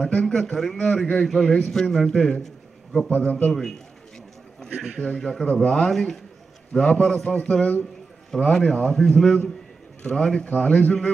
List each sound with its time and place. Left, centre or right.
0.0 s a man's voice: centre
3.3 s a man's voice: left
4.9 s a man's voice: centre
8.3 s a man's voice: centre